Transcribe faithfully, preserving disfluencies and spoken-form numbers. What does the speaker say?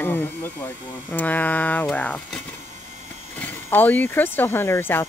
Oh, it looked like one. Ah, uh, well. All you crystal hunters out